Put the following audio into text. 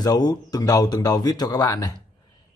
Dấu từng đầu từng đầu vít cho các bạn này.